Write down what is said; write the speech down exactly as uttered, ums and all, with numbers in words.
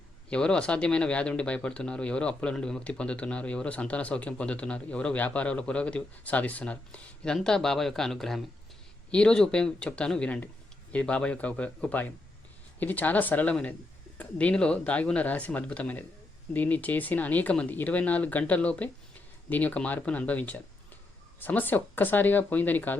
ఎవరో అసాధ్యమైన వ్యాధి నుండి భయపడుతున్నారు, ఎవరో అప్పుల నుండి విముక్తి పొందుతున్నారు, ఎవరో సంతాన సౌఖ్యం పొందుతున్నారు, ఎవరో వ్యాపారంలో పురోగతి సాధిస్తున్నారు. ఇదంతా బాబా యొక్క అనుగ్రహమే. ఈరోజు ఉపాయం చెప్తాను, వినండి. ఇది బాబా యొక్క ఉప ఉపాయం. ఇది చాలా సరళమైనది. దీనిలో దాగి ఉన్న రహస్యం అద్భుతమైనది. దీన్ని చేసిన అనేక మంది ఇరవై నాలుగు గంటల్లోపే దీని యొక్క మార్పును అనుభవించారు. సమస్య ఒక్కసారిగా పోయిందని కాదు.